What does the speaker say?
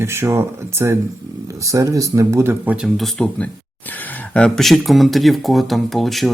Якщо цей сервіс не буде потім доступний. Пишіть коментарі, в кого там вийшло.